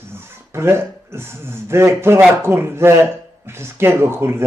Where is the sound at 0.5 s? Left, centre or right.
Right.